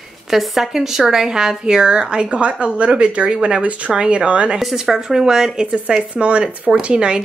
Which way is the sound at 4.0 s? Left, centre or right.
Right.